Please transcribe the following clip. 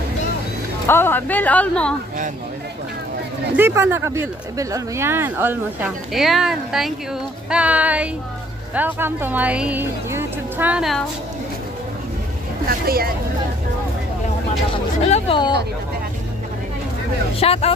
Oh, Bill Olmo. Yan, okay na po. Hindi pa naka-bill Olmo. Yan, Olmo siya. Ayan, thank you. Hi! Welcome to my YouTube channel. Ako yan. Hello po. Shout out.